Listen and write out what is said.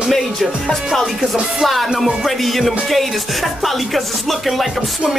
Major. That's probably cause I'm fly and I'm already in them gators. That's probably cause it's looking like I'm swimming.